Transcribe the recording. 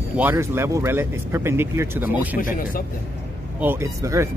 Water's level is perpendicular to the motion vector. Us up then? Oh, it's the earth.